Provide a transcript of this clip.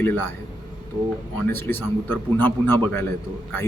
केलेला आहे. तो ऑनेस्टली सांगू तर पुन्हा पुन्हा बघायला येतो. काही.